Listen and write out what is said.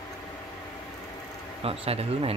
Đó, xoay theo hướng này.